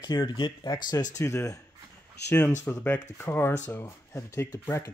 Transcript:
Here to get access to the shims for the back of the car, so I had to take the bracket.